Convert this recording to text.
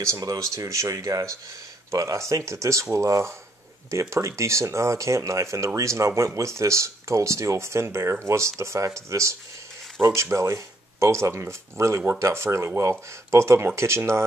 Get some of those too to show you guys. But I think that this will be a pretty decent camp knife. And the reason I went with this Cold Steel Finnbear was the fact that this Roach Belly, both of them have really worked out fairly well. Both of them were kitchen knives.